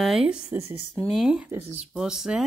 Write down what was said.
Guys, this is me, this is Bose.